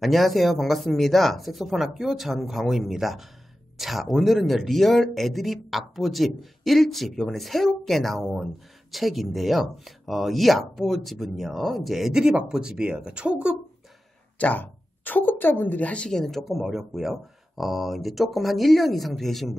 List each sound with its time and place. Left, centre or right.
0.0 s speech: centre
14.4 s speech: left
16.1 s speech: centre